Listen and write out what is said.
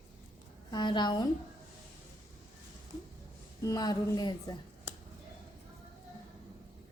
हा राऊंड मारून घ्यायचा.